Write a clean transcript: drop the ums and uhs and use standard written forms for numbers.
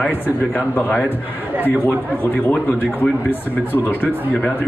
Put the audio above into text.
Sind wir gern bereit, die Roten und die Grünen ein bisschen mit zu unterstützen. Ihr werdet